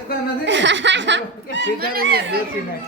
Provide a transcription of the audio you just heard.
નથી ને. બેસી નાખ.